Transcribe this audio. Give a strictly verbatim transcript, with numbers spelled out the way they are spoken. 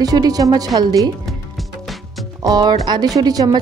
छोटी चम्मच हल्दी और आधी छोटी चम्मच।